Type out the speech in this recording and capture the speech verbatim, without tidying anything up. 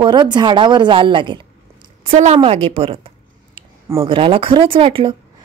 परत झाडावर जायला लागेल, चला मागे परत. मगराला खरंच वाटलं.